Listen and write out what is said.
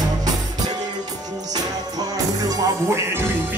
Tell the little fools start par with them up, what you doing?